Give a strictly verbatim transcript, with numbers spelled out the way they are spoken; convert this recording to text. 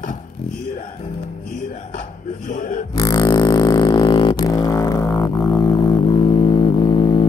Get out, get out, get out.